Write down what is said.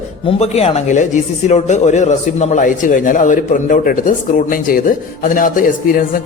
മുമ്പൊക്കെ ആണെങ്കിൽ GCCയിലോട്ട് ഒരു റെസ്യൂം നമ്മൾ അയച്ചു കഴിഞ്ഞാൽ അതൊരു പ്രിന്റ് ഔട്ട് എടുത്ത് സ്ക്രൂട്ടനൈ ചെയ്ത് അതിനകത്ത് എക്സ്പീരിയൻസും.